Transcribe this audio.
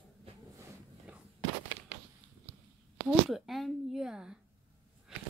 Hold to M U.